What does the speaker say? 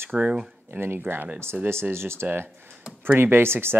Screw, and then you grouted. So this is just a pretty basic setup.